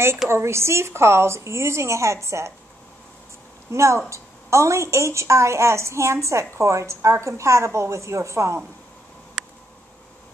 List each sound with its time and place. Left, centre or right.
0.3 s a woman's voice: right
3.7 s a woman's voice: right